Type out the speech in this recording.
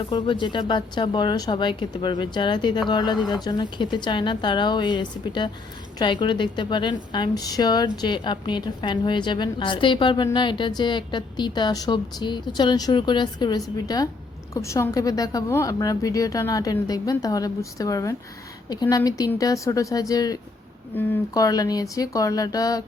করব যেটা বাচ্চা বড় সবাই খেতে পারবে। যারা তিতা করলা তিতার জন্য খেতে চায় না তারাও এই রেসিপিটা ট্রাই করে দেখতে পারেন। I am sure যে আপনি এটা ফ্যান হয়ে যাবেন, আর বুঝতেই পারবেন না এটা যে একটা তিতা সবজি। তো চলেন শুরু করি আজকের রেসিপিটা। খুব সংক্ষেপে দেখাবো, আপনারা ভিডিওটা না টেনে দেখবেন তাহলে বুঝতে পারবেন। এখানে আমি তিনটা ছোটো সাইজের করলা নিয়েছি। করলাটা